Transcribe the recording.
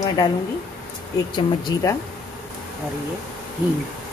मैं डालूंगी 1 चम्मच जीरा और ये हींग।